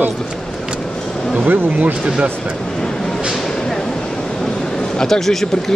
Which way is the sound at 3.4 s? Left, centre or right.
Centre.